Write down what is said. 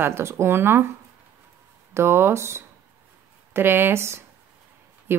Altos. 1, 2, 3 y